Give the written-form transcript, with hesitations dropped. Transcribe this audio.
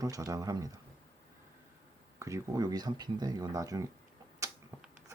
저장을 합니다. 그리고 여기 3P인데 이건 나중에.